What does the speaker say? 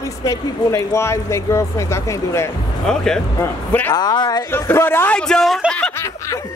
Respect people and their wives, their girlfriends. I can't do that. Okay. But all right. But I don't.